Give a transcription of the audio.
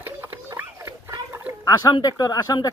Assam tractor, Assam.